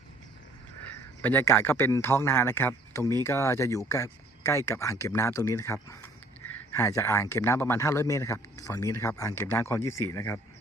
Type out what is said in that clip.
บรรยากาศก็เป็นท้องนานะครับ ตรงนี้ก็จะอยู่ใกล้กับอ่างเก็บน้ำตรงนี้นะครับ ห่างจากอ่างเก็บน้ำประมาณ 500 เมตรนะครับ ฝั่งนี้นะครับ อ่างเก็บน้ำคลอง24นะครับ